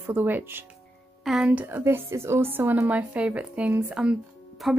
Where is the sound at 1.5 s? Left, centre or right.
Right.